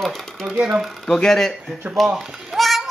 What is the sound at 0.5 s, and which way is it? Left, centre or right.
Speech, centre.